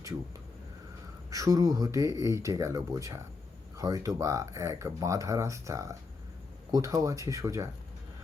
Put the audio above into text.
চুপ। শুরু হতে এইটে গেল বোঝা, হয়তো বা এক বাঁধা রাস্তা কোথাও আছে সোজা।